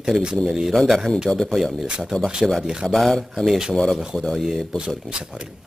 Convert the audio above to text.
تلویزیون ملی ایران در همین جا به پایان می‌رسد. تا بخش بعدی خبر، همه شما را به خدای بزرگ می‌سپاریم.